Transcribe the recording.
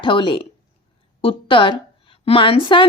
आठवले? उत्तर, माणसाने.